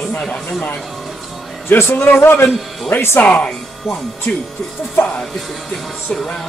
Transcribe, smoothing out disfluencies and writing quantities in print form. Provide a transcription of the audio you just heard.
Never mind. Just a little rubbing. Race on. 1, 2, 3, 4, 5. If you think sit around.